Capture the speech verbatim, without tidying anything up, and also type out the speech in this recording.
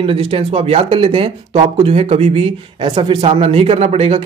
Resistance को आप याद कर लेते हैं तो आपको जो है कभी भी ऐसा फिर सामना नहीं करना पड़ेगा।